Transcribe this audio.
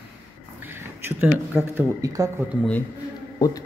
Что-то как-то и как вот мы от